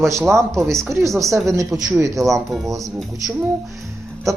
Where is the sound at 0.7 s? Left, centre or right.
Right.